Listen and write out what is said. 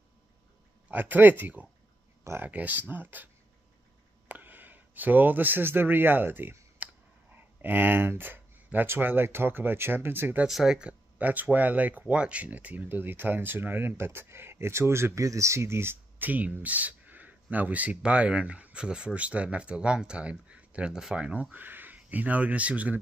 Atletico. But I guess not. So this is the reality. And that's why I like talk about Champions League. That's why I like watching it, even though the Italians are not in. But it's always a beauty to see these teams. Now we see Bayern for the first time after a long time. They're in the final. And now we're going to see who's going to